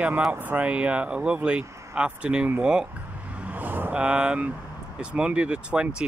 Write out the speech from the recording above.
I'm out for a lovely afternoon walk. It's Monday the 20.